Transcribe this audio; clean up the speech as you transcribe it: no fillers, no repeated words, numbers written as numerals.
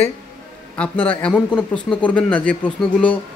আপনারা এমন কোনো প্রশ্ন করবেন না যে প্রশ্নগুলো